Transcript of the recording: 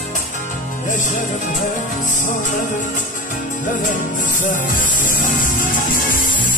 Yaşarım hep sanırım, neden sen?